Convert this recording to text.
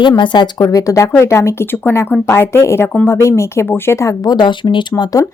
Massage করবে। তো দেখো এটা আমি কিছুক্ষণ এখন পায়েতে এরকমভাবেই মেখে বসে থাকবো 10 মিনিট মতন।